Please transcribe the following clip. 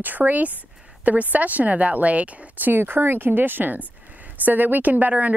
Trace the recession of that lake to current conditions so that we can better